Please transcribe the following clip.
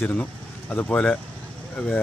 അതുപോലെ.